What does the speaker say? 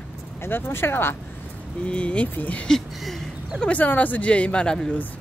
Ainda vamos chegar lá. E, enfim, tá começando o nosso dia aí maravilhoso.